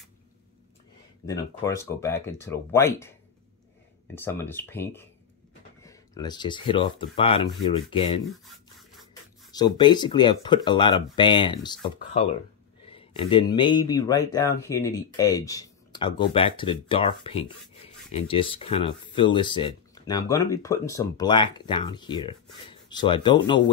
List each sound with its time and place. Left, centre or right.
1.2 s speech: centre
8.3 s rub: centre
9.5 s speech: centre